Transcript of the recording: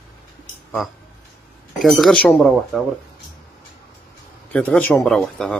ها كانت غير chambre واحدة برك، كانت غير chambre واحدة. ها.